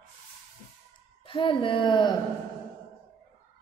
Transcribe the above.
ಫಲ.